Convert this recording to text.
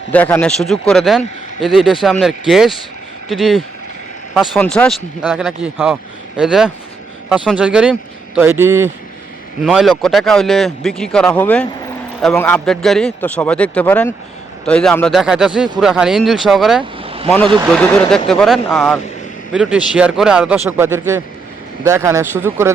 দেখানোর সুযোগ করে দেন। এই যে এটা হচ্ছে আপনার কেস টিটি 550 নাকি নাকি, হ্যাঁ, এই যে 550 গাড়ি। তো এটি 9 লক্ষ টাকা হইলে বিক্রি করা হবে এবং আপডেট গাড়ি, তো সবাই দেখতে পারেন। তো এই যে আমরা দেখাইতেছি পুরাখানি ইঞ্জিন সহকারে, মনোযোগ ধৈর্য ধরে দেখতে পারেন আর ভিডিওটি শেয়ার করে আর দর্শক ভাইদেরকে দেখানোর সুযোগ করে।